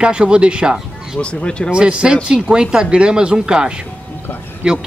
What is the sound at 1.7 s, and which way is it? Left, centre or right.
A man's voice, centre.